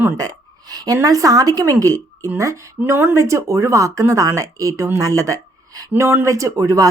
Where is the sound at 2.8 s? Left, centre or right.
Right.